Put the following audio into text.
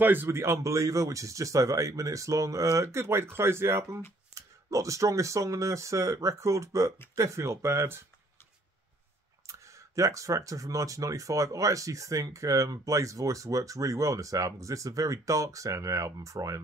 Closes with The Unbeliever, which is just over 8 minutes long. Good way to close the album. Not the strongest song on this record, but definitely not bad. The Axfactor from 1995. I actually think Blaze's voice works really well on this album because it's a very dark sounding album for Iron